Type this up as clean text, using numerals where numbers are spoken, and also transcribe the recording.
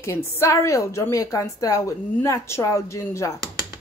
Sorrel, Jamaican style with natural ginger.